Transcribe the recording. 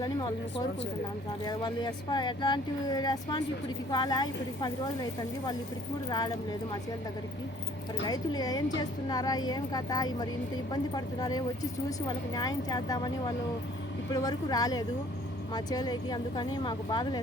అని వాళ్ళని కోరుకుంటున్నాం సార్. వాళ్ళు ఎట్లాంటి రెస్పాన్స్ ఇప్పటికి కాలే. ఇప్పటికి 10 రోజులు అవుతుంది, వాళ్ళు ఇప్పటికి కూడా రావడం లేదు మా చేల దగ్గరికి. మరి రైతులు ఏం చేస్తున్నారా, ఏం కథ, మరి ఇంత ఇబ్బంది పడుతున్నారే, వచ్చి చూసి వాళ్ళకి న్యాయం చేద్దామని వాళ్ళు ఇప్పటి వరకు రాలేదు మా చేలకి. అందుకని మాకు బాధ.